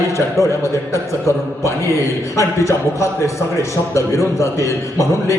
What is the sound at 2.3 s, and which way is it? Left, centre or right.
A man's voice, left.